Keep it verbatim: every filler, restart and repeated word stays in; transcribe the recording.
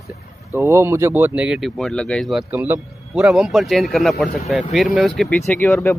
तो वो मुझे बहुत नेगेटिव पॉइंट लगा इस बात का, मतलब पूरा बम्पर चेंज करना पड़ सकता है। फिर मैं उसके पीछे की ओर भी।